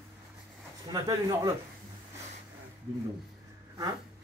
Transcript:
Ce qu'on appelle une horloge. Ding dong. Hein?